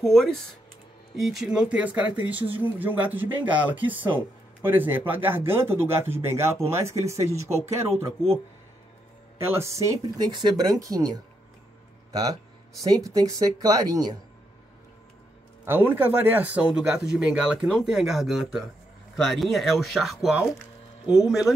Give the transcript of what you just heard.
Cores e não tem as características de um gato de bengala, que são, por exemplo, a garganta do gato de bengala, por mais que ele seja de qualquer outra cor, ela sempre tem que ser branquinha, tá? Sempre tem que ser clarinha. A única variação do gato de bengala que não tem a garganta clarinha é o charcoal ou o